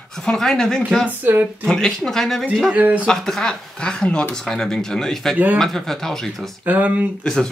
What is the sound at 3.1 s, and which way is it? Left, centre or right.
Speech, centre.